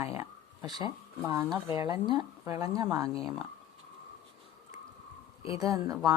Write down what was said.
പക്ഷെ മാങ്ങ വിളഞ്ഞ മാങ്ങയുമാണ്. ഇത്.